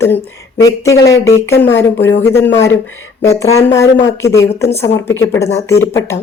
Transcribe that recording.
വ്യക്തികളെ ഡീക്കന്മാരും പുരോഹിതന്മാരും മെത്രാന്മാരുമാക്കി ദൈവത്തിന് സമർപ്പിക്കപ്പെടുന്ന തിരുപ്പട്ടം.